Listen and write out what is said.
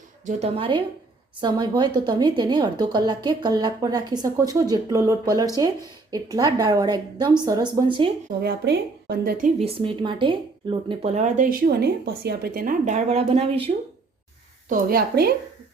જો તમારે સમય હોય તો તમે તેને અડધો કલાક કે કલાક પણ રાખી શકો છો. જેટલો લોટ પલળશે એટલા દાળવડા એકદમ સરસ બનશે. હવે આપણે 15થી 20 મિનિટ માટે લોટને પલળવા દઈશું અને પછી આપણે તેના દાળવડા બનાવીશું. તો હવે આપણે